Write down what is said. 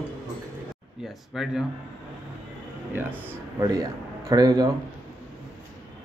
Yes, बैठ जाओ। Yes, बढ़िया, खड़े हो जाओ।